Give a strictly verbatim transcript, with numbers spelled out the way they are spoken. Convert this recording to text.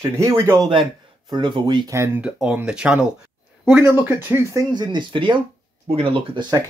And here we go then for another weekend on the channel. We're going to look at two things in this video. We're going to look at the second